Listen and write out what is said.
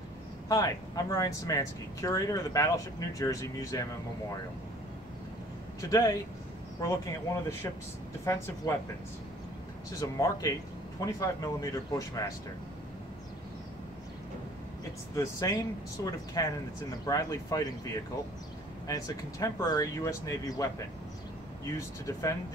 Hi, I'm Ryan Szimanski, curator of the Battleship New Jersey Museum and Memorial. Today, we're looking at one of the ship's defensive weapons. This is a Mark 8 25mm Bushmaster. It's the same sort of cannon that's in the Bradley fighting vehicle, and it's a contemporary U.S. Navy weapon used to defend